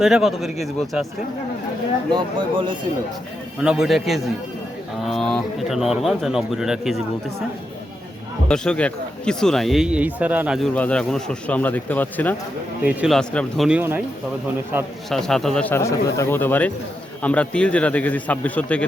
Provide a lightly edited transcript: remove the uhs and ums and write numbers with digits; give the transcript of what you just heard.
তো এটা কত করে কেজি বলছে আজকে? 90 বলেছিল। 90 টাকা কেজি। এটা নর্মাল, যা 90 টাকা কেজি বলতেছে। দর্শক, এক কিছু নাই, এই ছাড়া নাজিরপুর বাজারে কোনো শস্য আমরা দেখতে পাচ্ছি না। তো এই ছিল আজকে। ধনিও নাই, তবে ধনে 7,000 7,500 টাকা হতে পারে। আমরা তিল যেটা দেখেছি 2600 থেকে।